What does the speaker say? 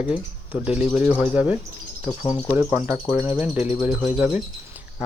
তো ডেলিভারি হয়ে যাবে। তো ফোন করে কন্ট্যাক্ট করে নেবেন, ডেলিভারি হয়ে যাবে।